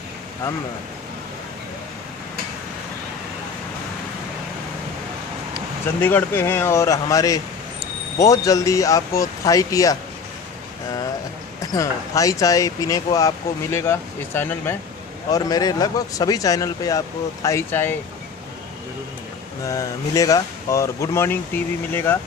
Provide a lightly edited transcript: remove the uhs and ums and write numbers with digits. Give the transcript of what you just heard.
हम चंडीगढ़ पे हैं और हमारे बहुत जल्दी आपको थाई टिया, थाई चाय पीने को आपको मिलेगा इस चैनल में। और मेरे लगभग सभी चैनल पे आपको थाई चाय मिलेगा और good morning T भी मिलेगा।